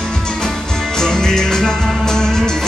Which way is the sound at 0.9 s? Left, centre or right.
Centre.